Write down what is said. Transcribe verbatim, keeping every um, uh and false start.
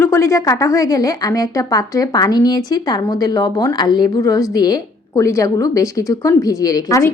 কলিজা কাটা হয়ে গেলে আমি একটা পাত্রে পানি নিয়েছি, তার মধ্যে লবণ আর লেবুর রস দিয়ে কলিজাগুলো বেশ কিছুক্ষণ ভিজিয়ে রেখেছি। আমি।